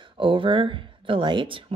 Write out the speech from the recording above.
over the light.